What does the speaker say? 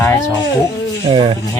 ายสองกุ เออ กินแ